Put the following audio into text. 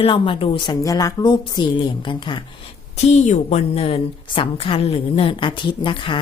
เรามาดูสัญลักษณ์รูปสี่เหลี่ยมกันค่ะ ที่อยู่บนเนินสำคัญหรือเนินอาทิตย์นะคะ